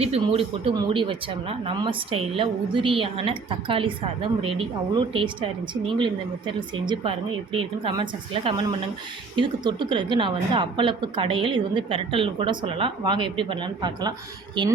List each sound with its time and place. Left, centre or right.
0.0 s speech: right